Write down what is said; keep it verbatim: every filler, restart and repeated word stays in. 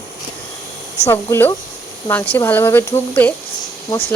সবগুলো মাংসে ভালোভাবে ঢুকবে মশলা।